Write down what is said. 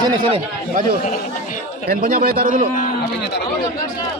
Sini, sini, maju. Handphonenya boleh taruh dulu. HP-nya taruh dulu.